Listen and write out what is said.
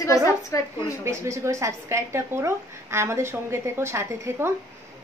Subscribe করো, বেশি বেশি করে সাবস্ক্রাইবটা করো, আর আমাদের সঙ্গে থেকো, সাথে থেকো।